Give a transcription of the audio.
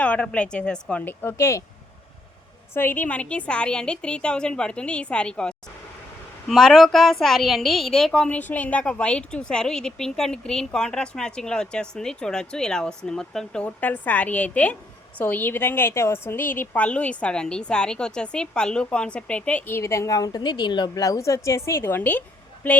Order place చేసేసుకోండి. Okay, so ఇది మనకి శారీ అండి. 3000 పడుతుంది ఈ శారీ కాస్ట్. మరొక శారీ అండి. ఇదే కాంబినేషన్లో ఇందాక వైట్ చూసారు, ఇది pink and green contrast మ్యాచింగ్లో వచ్చేస్తుంది. చూడొచ్చు, ఇలా వస్తుంది మొత్తం టోటల్ శారీ అయితే. సో ఈ విధంగా అయితే వస్తుంది. ఇది పళ్ళు ఇస్తాడండి. ఈ శారీకి వచ్చేసి పళ్ళు కాన్సెప్ట్ అయితే ఈ విధంగా ఉంటుంది. దీనిలో బ్లౌజ్ వచ్చేసి ఇదిగోండి, ప్లెయిన్.